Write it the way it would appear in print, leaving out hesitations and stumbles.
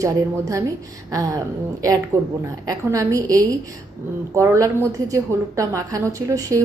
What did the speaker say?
জারের মধ্যে আমি অ্যাড করব না। এখন আমি এই করলার মধ্যে যে হলুদটা মাখানো ছিল সেই